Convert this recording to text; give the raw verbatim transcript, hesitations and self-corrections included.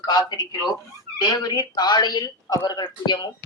காத்திருக்கிறோம். தேவரீர் காலையில் அவர்கள் புயமும்.